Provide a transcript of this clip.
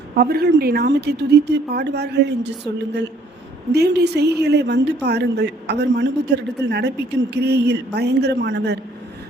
அவர்களுடைய நாமத்தை துதித்து பாடுவார்கள் என்று சொல்லுங்கள். தேவனுடைய செய்கைகளை வந்து பாருங்கள். அவர் மனுபுத்திரரிடத்தில் நடப்பிக்கும் கிரியையில் பயங்கரமானவர்.